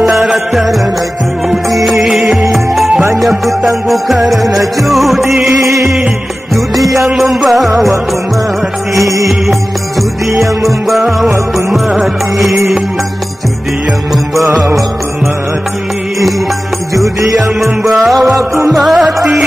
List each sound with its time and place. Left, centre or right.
0.0 s music: centre
5.5 s music: right
6.5 s music: centre
9.0 s music: right
12.0 s music: centre
16.9 s music: right
17.6 s music: centre